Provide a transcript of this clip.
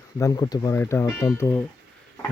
দান করতে পারা এটা অত্যন্ত।